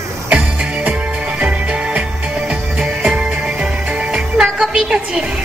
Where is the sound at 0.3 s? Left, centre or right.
Right.